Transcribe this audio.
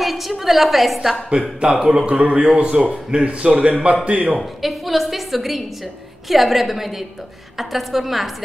Il cibo della festa. Spettacolo glorioso nel sole del mattino. E fu lo stesso Grinch, chi avrebbe mai detto, a trasformarsi.